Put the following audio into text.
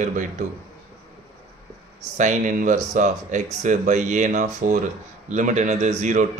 By 2 sin inverse of x by a னா 4. Limit என்னது? 0.